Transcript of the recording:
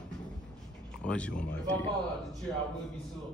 Why you on my If I fall out the chair, I will be sore.